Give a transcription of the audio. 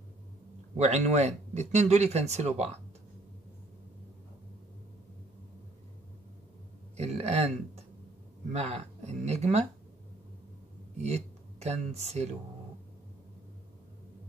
وعنوان، الاتنين دول يكنسلوا بعض. ال and مع النجمة يتكنسلوا.